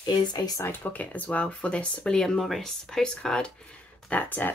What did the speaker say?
Is a side pocket as well for this William Morris postcard that